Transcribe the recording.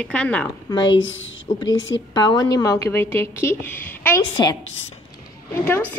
Canal, mas o principal animal que vai ter aqui é insetos. Então,